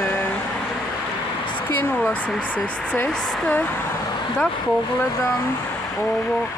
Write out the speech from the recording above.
Skinula sam se s ceste da pogledam ovo.